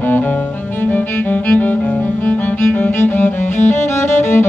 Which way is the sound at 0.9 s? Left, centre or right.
Left.